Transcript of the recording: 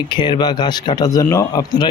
খের বা ঘাস কাটার জন্য আপনারা।